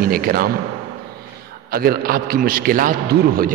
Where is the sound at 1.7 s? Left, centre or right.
Right.